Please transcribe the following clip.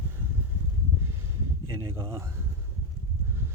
얘네가.